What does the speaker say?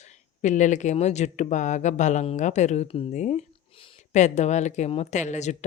పిల్లలకేమో జుట్టు బాగా బలంగా పెరుగుతుంది. పెద్దవాళ్ళకేమో తెల్ల జుట్టు.